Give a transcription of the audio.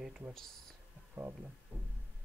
What's the problem?